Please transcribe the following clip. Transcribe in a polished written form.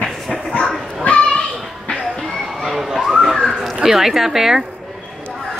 Do you like that bear?